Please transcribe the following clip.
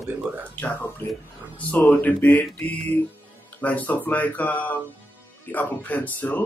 Complain about that. Can't complain. So they made the like stuff like the Apple Pencil.